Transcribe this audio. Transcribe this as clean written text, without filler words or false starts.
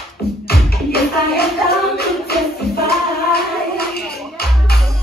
Yes, I have come to testify.